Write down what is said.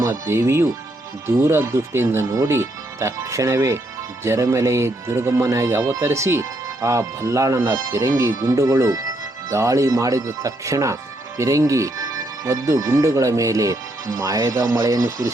ದೇವಿಯು ದೂರದೃಷ್ಟಿಯಿಂದ ನೋಡಿ ತಕ್ಷಣವೇ ಜರಮಲೆ ದುರ್ಗಮ್ಮನಾಗಿ ಅವತರಿಸಿ ಆ ಬಲ್ಲಾಳನ ಫಿರಂಗಿ ಗುಂಡುಗಳು ದಾಳಿ ಮಾಡಿದ ತಕ್ಷಣ ಫಿರಂಗಿ ಮದ್ದು ಗುಂಡುಗಳ ಮೇಲೆ ಮಾಯದ ಮಳೆಯನ್ನು ಸುರಿಸಿ.